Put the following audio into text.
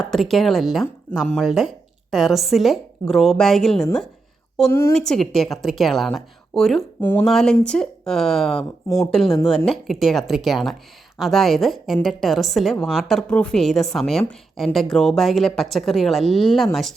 കത്രിക്കകളെല്ലാം നമ്മളുടെ ടെറസിലെ ഗ്രോ ബാഗിൽ നിന്ന് ഒന്നിച്ച് കിട്ടിയ കത്രിക്കകളാണ്. ഒരു മൂന്നാലഞ്ച് മൂട്ടിൽ നിന്ന് തന്നെ കിട്ടിയ കത്രിക്കയാണ്. അതായത് എന്റെ ടെറസിൽ വാട്ടർ പ്രൂഫ് ചെയ്ത സമയം എന്റെ ഗ്രോ ബാഗിലെ പച്ചക്കറികളെല്ലാം നശിച്ചു.